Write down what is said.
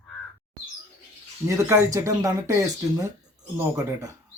ഇനി ഇത് കഴിച്ചിട്ട് എന്താണ് ടേസ്റ്റ് എന്ന് നോക്കട്ടെ കേട്ടോ.